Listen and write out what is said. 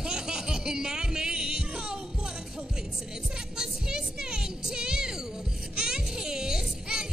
Oh, Mommy! Oh, what a coincidence. That was his name, too. And his, and